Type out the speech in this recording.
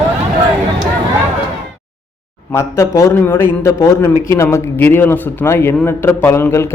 மற்ற பௌர்ணமியோட இந்த பௌர்ணமிக்கு நமக்கு கிரிவலம் சுற்றினா எண்ணற்ற பலன்கள்.